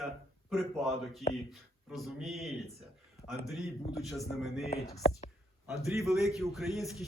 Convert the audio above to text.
Припадок і, розуміється, Андрій будуча знаменитість. Андрій великий український.